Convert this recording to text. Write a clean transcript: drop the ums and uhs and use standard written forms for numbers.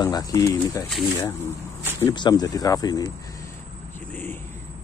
Lagi ini kayak gini ya. Ini bisa menjadi rak ini. Gini.